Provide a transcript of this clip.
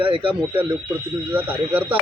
एका मोठ्या लोकप्रतिनिधीचा कार्यकर्ता.